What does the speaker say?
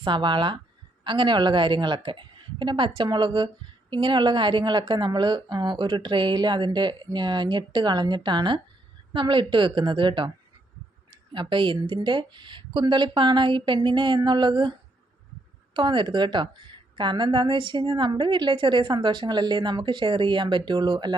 സവാള, അങ്ങനെയുള്ള കാര്യങ്ങളൊക്കെ, പിന്നെ പച്ചമുളക്, ഇങ്ങനെയുള്ള കാര്യങ്ങളൊക്കെ നമ്മൾ ഒരു ട്രേയിൽ അതിന്റെ ഞെട്ട് കളഞ്ഞിട്ടാണ് നമ്മൾ ഇട്ട് വെക്കുന്നത് കേട്ടോ. അപ്പോൾ എന്തിന്റെ കുന്തളിപ്പാണ് ഈ പെണ്ണിന് എന്നുള്ളത് തോന്നരുത് കേട്ടോ. കാരണം എന്താണെന്ന് വെച്ച് കഴിഞ്ഞാൽ നമ്മുടെ വീട്ടിലെ ചെറിയ സന്തോഷങ്ങളല്ലേ നമുക്ക് ഷെയർ ചെയ്യാൻ പറ്റുള്ളൂ. അല്ല.